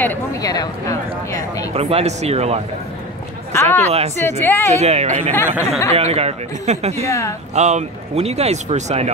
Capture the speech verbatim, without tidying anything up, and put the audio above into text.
When we get out, um, yeah, thanks. But I'm glad to see you're alive. 'Cause after the last today. Today, right now, here on the carpet. Yeah. Um, when you guys first signed